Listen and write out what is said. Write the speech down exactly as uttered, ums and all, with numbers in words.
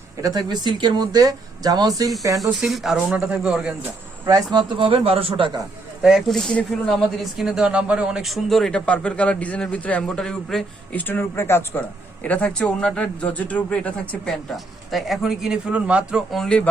এটা থাকবে সিল্কের মধ্যে, জামাও সিল্ক, প্যান্টও সিল্ক, আর ওনাটা থাকবে অর্গানজা। প্রাইস মাত্র পাবেন বারোশো টাকা। তাই এখনই কিনে ফেলুন আমাদের স্ক্রিনে দেওয়া নাম্বারে। অনেক সুন্দর, এটা পার্পেল কালার ডিজাইনের ভিতরে এমব্রয়ডারির উপরে স্টোনের উপরে কাজ করা। এটা থাকছে ওড়নাটা জর্জেটের উপরে, এটা থাকছে প্যান্টটা। তাই এখনই কিনে ফেলুন মাত্র অনলি।